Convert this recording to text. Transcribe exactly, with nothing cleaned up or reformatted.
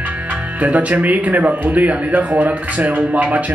დედა ჩემი იქნება კუდიანი და ხორად ქცეულ, მამა.